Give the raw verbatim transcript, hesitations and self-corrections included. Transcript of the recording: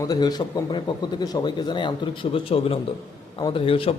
আমাদের health shop কোম্পানির পক্ষ থেকে সবাইকে জানাই আন্তরিক শুভেচ্ছা, অভিনন্দন। আমাদের হেলথ শপ।